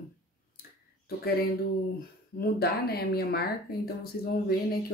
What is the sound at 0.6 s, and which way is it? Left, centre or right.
Clicking, left.